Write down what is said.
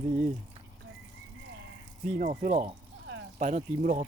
Txi no xwb los? Pais no tid mus rau qhov.